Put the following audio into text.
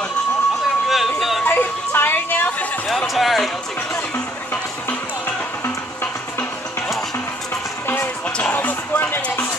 I think I'm good. I'm done. Are you tired now? Yeah, I'm tired. I'll take it. There's almost 4 minutes.